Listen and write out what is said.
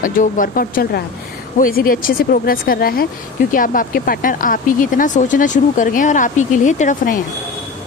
जो वर्कआउट चल रहा है वो इसीलिए अच्छे से प्रोग्रेस कर रहा है क्योंकि अब आपके पार्टनर आप ही की इतना सोचना शुरू कर गए हैं और आप ही के लिए तड़प रहे हैं।